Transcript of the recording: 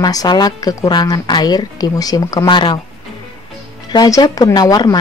Masalah kekurangan air di musim kemarau. Raja Purnawarman